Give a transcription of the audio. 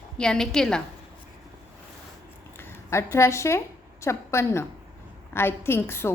याने केला. 1856, I think so.